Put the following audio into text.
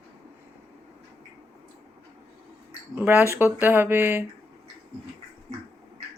Brush করতে হবে।